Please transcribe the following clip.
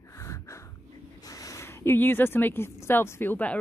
You use us to make yourselves feel better.